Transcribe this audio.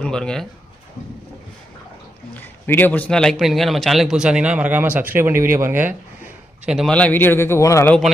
பாருங்கள். வீடியோ பிடிச்சிருந்தா லைக் பண்ணிடுங்க. நம்ம சேனலுக்கு புதுசாக இருந்தீங்கன்னா மறக்காமல் சப்ஸ்கிரைப் பண்ணி வீடியோ பாருங்கள். ஸோ இந்த மாதிரிலாம் வீடியோ எடுக்கிறதுக்கு ஓனர் அலோவ் பண்ண.